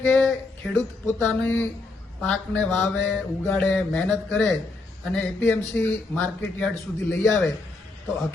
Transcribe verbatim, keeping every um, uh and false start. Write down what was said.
કે ખેડૂત પોતાની પાકને વાવે, ઉગાડે, મહેનત કરે અને APMC market yard સુધી લઈ આવે તો.